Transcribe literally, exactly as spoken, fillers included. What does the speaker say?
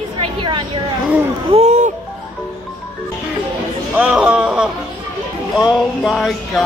He's right here on your own. Oh, oh my God.